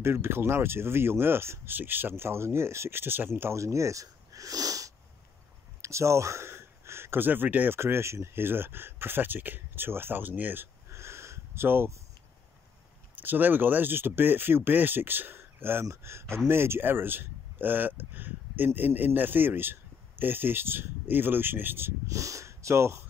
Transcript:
Biblical narrative of a young earth, 6,000 to 7,000 years, 6,000 to 7,000 years. So, because every day of creation is a prophetic to 1,000 years. So there we go. There's just a few basics of major errors in their theories, atheists, evolutionists. So